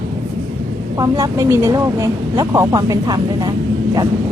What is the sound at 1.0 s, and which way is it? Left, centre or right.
Speech, centre.